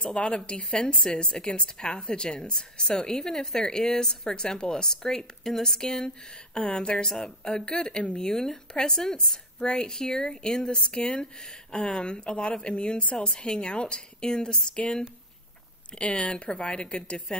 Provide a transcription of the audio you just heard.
A lot of defenses against pathogens. So even if there is, for example, a scrape in the skin, there's a good immune presence right here in the skin. A lot of immune cells hang out in the skin and provide a good defense.